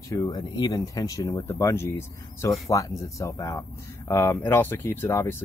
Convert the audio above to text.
To an even tension with the bungees, so it flattens itself out. It also keeps it obviously